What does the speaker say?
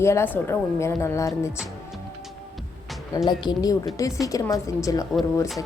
ரியலாக சொல்கிறேன், உண்மையாக நல்லா இருந்துச்சு. நல்லா கிண்டி விட்டுட்டு சீக்கிரமாக செஞ்சிடலாம். ஒரு ஒரு.